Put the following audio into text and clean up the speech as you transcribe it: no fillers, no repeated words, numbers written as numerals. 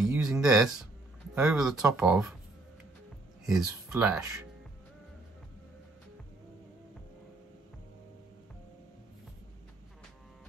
Using this over the top of his flesh.